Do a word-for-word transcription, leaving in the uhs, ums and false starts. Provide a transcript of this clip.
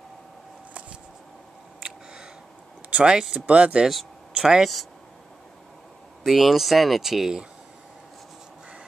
Twice the brothers, twice the insanity.